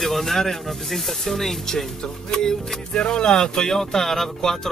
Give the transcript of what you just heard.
Devo andare a una presentazione in centro e utilizzerò la Toyota RAV4.